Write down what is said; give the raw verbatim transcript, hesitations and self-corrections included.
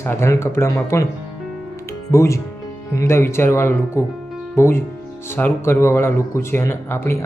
સાધારણ કપડામાં પણ બહુ જ ઉમદા વિચારવાળા લોકો, બહુ જ સારું કરવાવાળા લોકો છે અને આપણી.